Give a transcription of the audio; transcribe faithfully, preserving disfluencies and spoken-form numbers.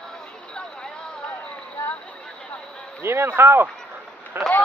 你们好。